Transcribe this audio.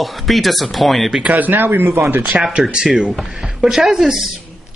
Be disappointed, because now we move on to chapter 2, which has this